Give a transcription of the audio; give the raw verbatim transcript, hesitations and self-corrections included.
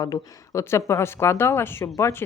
Оце порозкладала, щоб бачити.